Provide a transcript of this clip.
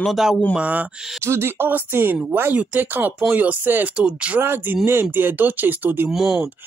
Another woman? Judy Austin, why you take am upon yourself to drag the name the Edochies to the mud?